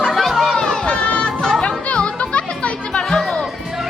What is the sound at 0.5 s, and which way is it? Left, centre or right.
Crowd, left.